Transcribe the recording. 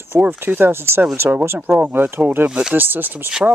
4 of 2007, so I wasn't wrong when I told him that this system's probably